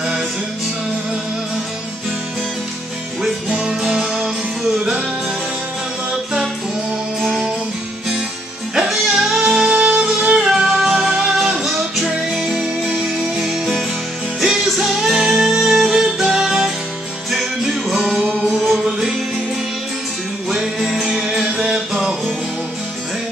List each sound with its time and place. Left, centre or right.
3.4 s music: right
7.2 s music: centre
8.7 s music: centre
9.7 s music: centre
10.5 s music: centre
20.4 s music: centre
21.1 s music: centre
21.5 s music: centre